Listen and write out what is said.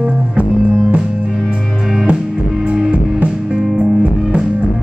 (no speech)